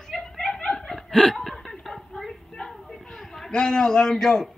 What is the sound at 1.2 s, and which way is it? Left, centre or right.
Speech, left.